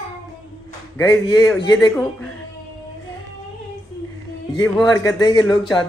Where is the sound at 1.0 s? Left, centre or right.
Centre.